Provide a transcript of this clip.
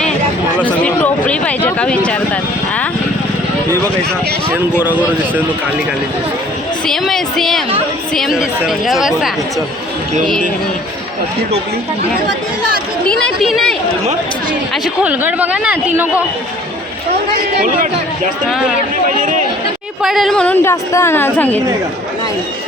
नुसती टोपली पाहिजे का विचारतात हा. हे बघ, ऐसा शेण गोरा गोरा दिसतोय, तो काली काली दिसतोय. सेम आहे, सेम सेम दिसते ग बसा. चल, घेऊन दे. ती टोपली. ती नाही, ती नाही. मग? अशी खोलगड बघा ना, ती नको. खोलगट जास्त खोलगट नाही पाहिजे रे. मी पडेल म्हणून जास्त आणायला सांगितलं.